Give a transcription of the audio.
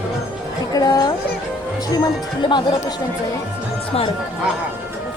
इकडं श्रीमंत फुले माधवराव पेशव्यांचं आहे स्मारक.